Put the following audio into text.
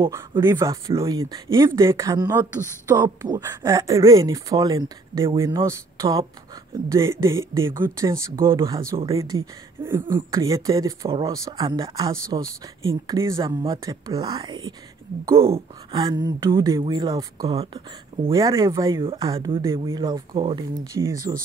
river flowing. If they cannot stop rain falling, they will not stop the good things God has already created for us and asked us increase and multiply. Go and do the will of God. Wherever you are, do the will of God in Jesus'